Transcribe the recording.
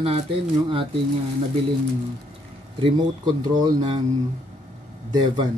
Natin yung ating nabiling remote control ng Devan.